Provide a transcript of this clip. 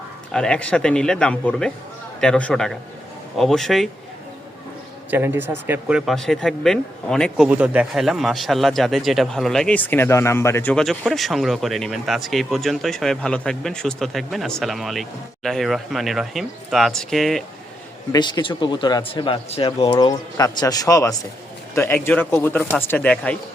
আর একসাথে নিলে দাম পড়বে 1300 টাকা। অবশ্যই চ্যানেলটি সাবস্ক্রাইব করে পাশেই থাকবেন। অনেক কবুতর দেখাইলাম মাশাআল্লাহ, যাদের যেটা ভালো লাগে স্ক্রিনে দেওয়া নাম্বারে যোগাযোগ করে সংগ্রহ করে নেবেন। তো আজকে এই পর্যন্তই, সবাই ভালো থাকবেন, সুস্থ থাকবেন। আসসালামু আলাইকুম। বিসমিল্লাহির রহমানির রহিম। তো আজকে বেশ কিছু কবুতর আছে, বাচ্চা, বড়, কাচ্চা সব আছে। তো একজোড়া কবুতর ফার্স্টে দেখাই।